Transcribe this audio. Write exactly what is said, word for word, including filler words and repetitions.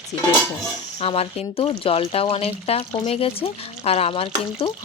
দেখুন, আমার কিন্তু জলটাও অনেকটা কমে গেছে আর আমার কিন্তু।